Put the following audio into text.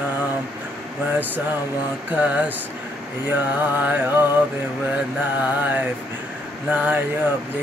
When someone cuts your heart open with a knife, now you're bleeding.